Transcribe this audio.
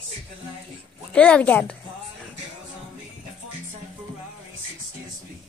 Do that again.